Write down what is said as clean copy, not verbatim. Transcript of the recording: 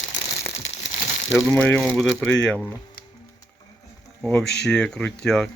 Я думаю, йому буде приємно. Вообще крутяк.